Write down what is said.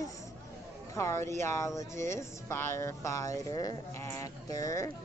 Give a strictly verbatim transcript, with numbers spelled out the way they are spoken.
Cardiologist, firefighter, actor.